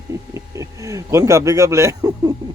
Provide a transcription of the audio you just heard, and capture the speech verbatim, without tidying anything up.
คนขับนี่ครับแรง